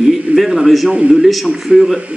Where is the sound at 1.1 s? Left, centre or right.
Centre.